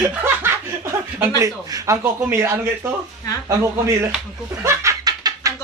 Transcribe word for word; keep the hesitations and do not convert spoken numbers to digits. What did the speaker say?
Ang Ang Coco Mil, ano ito? Ha? Ang Coco Mil. Ang kuko. Ang